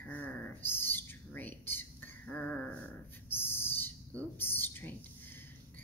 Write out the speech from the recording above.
Curve, straight, curve, oops, straight.